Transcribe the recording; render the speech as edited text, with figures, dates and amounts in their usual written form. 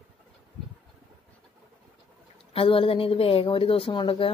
അതുപോലെ തന്നെ ഇത് വേഗം ഒരു ദിവസം കൊണ്ടൊക്കെ.